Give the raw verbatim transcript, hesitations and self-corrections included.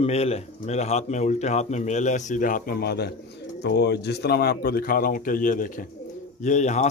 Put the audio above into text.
Mail है, मेरे हाथ में, उल्टे हाथ में मेल है, सीधे हाथ में मादा है। तो जिस तरह मैं आपको दिखा रहा हूँ कि ये देखें, ये यहाँ।